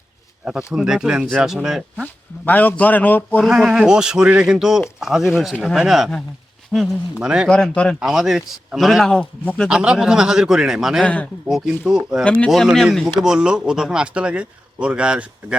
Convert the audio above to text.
এতক্ষণ দেখলেন যে আসলে ভাই ওক ধরেন, ওর উপর ও শরীরে কিন্তু হাজির হয়েছিল, তাই না? মানে ধরেন ধরেন। আমাদের মানে ধরে লাহো মুখলে। আমরা প্রথমে হাজির করি নাই, মানে ও কিন্তু বললো, নিজ মুখে বললো, ও তখন আসতে লাগে ওর গায়ে।